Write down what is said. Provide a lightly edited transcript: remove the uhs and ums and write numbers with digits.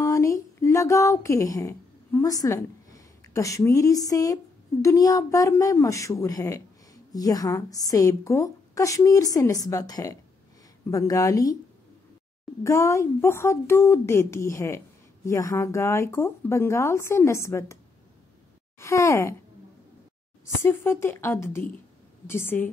माने लगाव के हैं। मसलन कश्मीरी सेब दुनिया भर में मशहूर है, यहाँ सेब को कश्मीर से निस्बत है। बंगाली गाय बहुत दूध देती है, यहाँ गाय को बंगाल से निस्बत है। सिफत अददी जिसे।